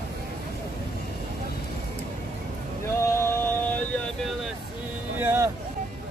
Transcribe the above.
E olha a melancia.